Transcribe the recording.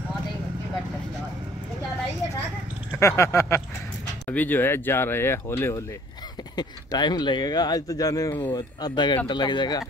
अभी जो है जा रहे हैं होले होले। टाइम लगेगा आज तो जाने में, बहुत आधा घंटा लग जाएगा।